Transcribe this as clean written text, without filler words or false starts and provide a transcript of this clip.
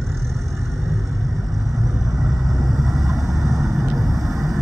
(no speech)